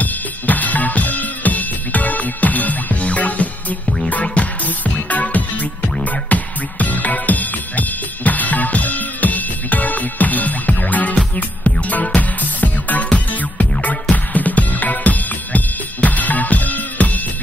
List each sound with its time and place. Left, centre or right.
0.0 s music: left